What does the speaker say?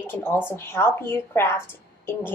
It can also help you craft engaging.